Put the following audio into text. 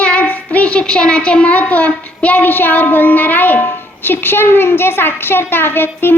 आज स्त्री शिक्षणाचे महत्त्व या विषयावर बोलणार आहे. शिक्षण म्हणजे साक्षरता, व्यक्ती.